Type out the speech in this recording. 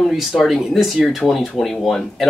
I'm going to be starting in this year, 2021, and